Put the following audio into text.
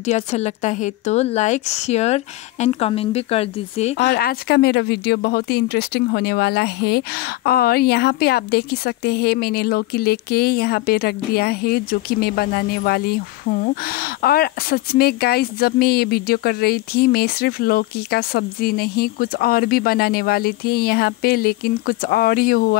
Video अच्छा लगता है तो like, share and comment भी कर दीजिए। और आज का मेरा वीडियो बहुत ही इंटरेस्टिंग होने वाला है। और यहाँ पे आप देख ही सकते हैं मैंने लौकी लेके यहाँ पे रख दिया है जो कि मैं बनाने वाली हूँ। और सच में गाइस, जब मैं ये वीडियो कर रही थी मैं सिर्फ लौकी का सब्ज़ी नहीं कुछ और भी बनाने वाली थी यहाँ पे, लेकिन कुछ और ही हुआ।